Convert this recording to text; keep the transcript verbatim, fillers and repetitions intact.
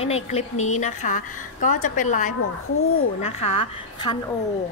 ในคลิปนี้นะคะ ก็จะเป็นลายห่วงคู่นะคะ คันโอ่ง